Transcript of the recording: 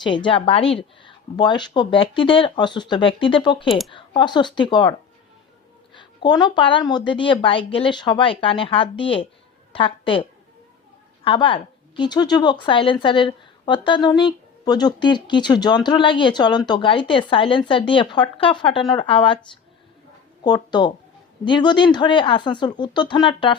যা বাড়ির বয়স্ক ব্যক্তিদের, অসুস্থ ব্যক্তিদের পক্ষে অস্বস্তিকর। কোনো পাড়ার মধ্যে দিয়ে বাইক গেলে সবাই কানে হাত দিয়ে থাকতে। আবার কিছু যুবক সাইলেন্সারের অত্যাধুনিক প্রযুক্তির কিছু যন্ত্র লাগিয়ে চলন্ত গাড়িতে সাইলেন্সার দিয়ে ফটকা ফাটানোর আওয়াজ করত। দীর্ঘদিন ধরে আসানসোল উত্তর থানার ট্রাফিক।